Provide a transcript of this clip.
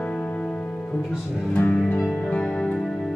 Con chi sei?